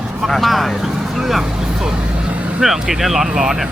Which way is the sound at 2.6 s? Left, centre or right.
Centre.